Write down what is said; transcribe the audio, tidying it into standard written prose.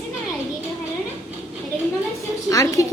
না, আইডিয়াটা ভালো না? এটা কিন্তু আমার কেউ আর কি।